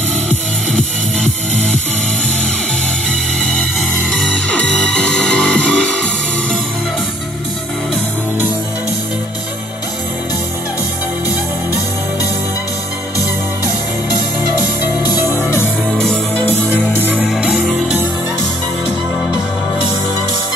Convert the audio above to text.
(no speech)